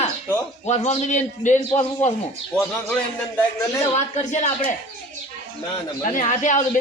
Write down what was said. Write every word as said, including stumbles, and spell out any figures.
તો પોસમાં બેન બેન પોસમું પોસમું. પોસમાં થોડું એમને એમ ડાયરેક્ટ ના લે. એ તો વાત કરશે ને આપણે. ના ના. તમે હાથે આવજો.